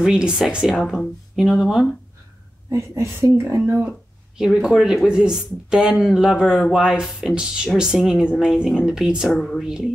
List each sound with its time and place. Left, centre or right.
0.0 s speech: centre
2.7 s speech: right
4.4 s speech: centre
9.3 s speech: centre
9.6 s speech: centre